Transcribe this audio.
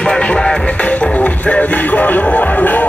My flag. Oh, te digo aloha, aloha.